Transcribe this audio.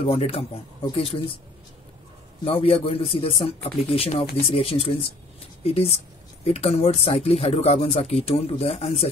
Bonded compound. Okay students, now we are going to see the some application of this reaction students. It converts cyclic hydrocarbons or ketone to the unsaturated.